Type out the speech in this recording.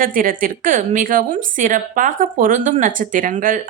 நட்சத்திரத்திற்கு மிகவும் சிறப்பாக பொருந்தும் நட்சத்திரங்கள்.